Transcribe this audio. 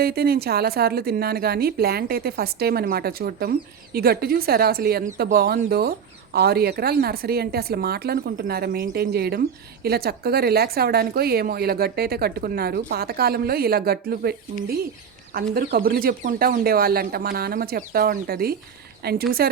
అయితే నేను చాలా సార్లు తిన్నాను కానీ ప్లాంట్ అయితే ఫస్ట్ టైం అనమాట చూడటం. ఈ గట్టు చూసారా అసలు ఎంత బాగుందో. 6 ఎకరాల నర్సరీ అంటే అసలు మాటలు అనుకుంటున్నారా మెయింటైన్ చేయడం. ఇలా చక్కగా రిలాక్స్ అవ్వడానికో ఏమో ఇలా గట్టు అయితే కట్టుకున్నారు. పాతకాలంలో ఇలా గట్లు ఉండి అందరూ కబుర్లు చెప్పుకుంటా ఉండేవాళ్ళంట, మా నాన్నమ్మ చెప్తా ఉంటుంది. అండ్ చూసారు.